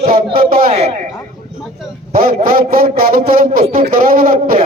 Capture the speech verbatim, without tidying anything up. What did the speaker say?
शांतता आहे. चल चल चल, कालीचरण कुस्ती करावी लागते.